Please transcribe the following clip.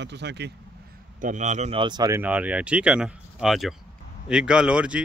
تساں کی، تے نالو نال ساڑے نال رہیا، ٹھیک ہے نا؟ آ جاؤ۔ ایک گل ہور جی۔